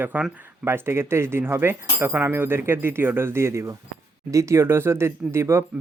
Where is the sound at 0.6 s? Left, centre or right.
Right.